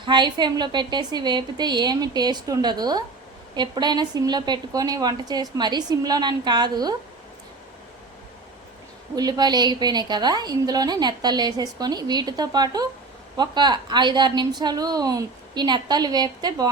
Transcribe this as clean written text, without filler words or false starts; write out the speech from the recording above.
High ఫ్లేమ్లో పెట్టేసి వేపితే ఏమి టేస్ట్ ఉండదు. ఎప్పుడైనా సిమ్లో పెట్టుకొని వంట చేసి, మరీ సిమ్లోనని కాదు. ఉల్లిపాయలు వేగిపోయినాయి కదా, ఇందులోనే నెత్తళ్ళు వేసేసుకొని వీటితో పాటు ఒక 5-6 నిమిషాలు ఈ నెత్తళ్ళు వేపితే.